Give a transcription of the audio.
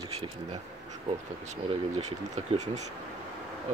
Şekilde şu orta kısmı oraya gelecek şekilde takıyorsunuz.